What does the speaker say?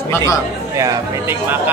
Meeting. Makan. Ya, meeting makan.